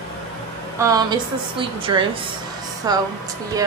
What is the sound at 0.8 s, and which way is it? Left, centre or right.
A woman's voice, centre.